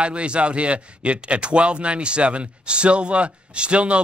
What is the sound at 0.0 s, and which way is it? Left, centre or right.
A man's voice, right.